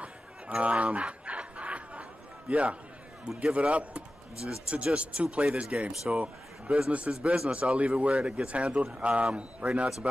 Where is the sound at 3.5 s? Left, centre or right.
Right.